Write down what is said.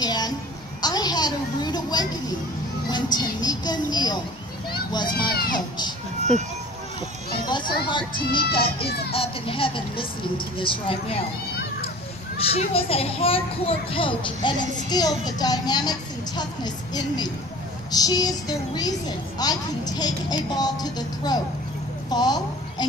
I had a rude awakening when Tamika Neal was my coach. And bless her heart, Tamika is up in heaven listening to this right now. She was a hardcore coach and instilled the dynamics and toughness in me. She is the reason I can take a ball to the throat, fall, and